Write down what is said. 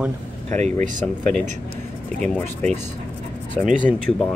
Had to erase some footage to get more space. So I'm using two bottles.